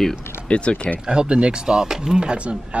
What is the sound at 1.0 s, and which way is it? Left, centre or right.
Speech, right.